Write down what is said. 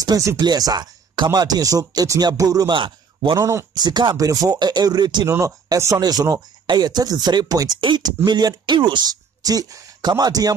Expensive players a Kamaldeen so etumi abɔ wuram a wɔn no sika mpanimfoɔ ɛreti no ɛsɔne so no ɛyɛ €33.8 million. Ti Kamaldeen.